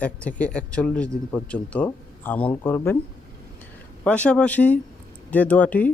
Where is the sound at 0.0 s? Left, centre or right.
Centre.